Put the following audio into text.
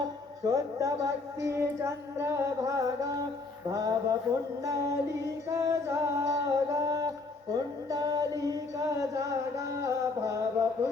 शुद्ध भक्ती चंद्रभागा भाव पुंडलिक जागा, पुंडलिक जागा भाव.